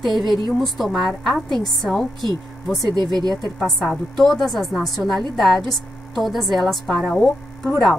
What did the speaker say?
Deveríamos tomar atenção que você deveria ter passado todas as nacionalidades, todas elas para o plural.